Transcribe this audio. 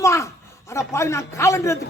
அட பாய், நான் காலண்டர் எடுத்து.